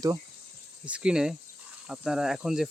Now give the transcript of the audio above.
তো স্ক্রিনে আপনারা এখন যে